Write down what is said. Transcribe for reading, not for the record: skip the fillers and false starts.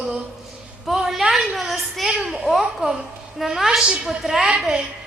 Поглянь милостивим оком на наші потреби.